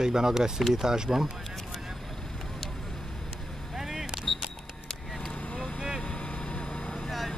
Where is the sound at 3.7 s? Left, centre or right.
Centre.